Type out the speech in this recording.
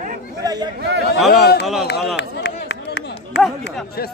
Halol, halol, halol.